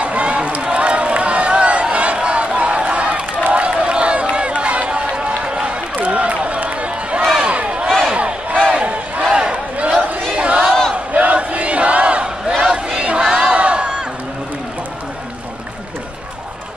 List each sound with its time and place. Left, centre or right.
0.0 s run: right
3.4 s crowd: right
7.4 s a sound: right
8.1 s crowd: right
10.3 s a sound: right
11.1 s battle cry: right
12.6 s crowd: right